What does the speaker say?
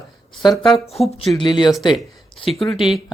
सरकार खूप चिडलेली असते. सिक्युरिटी.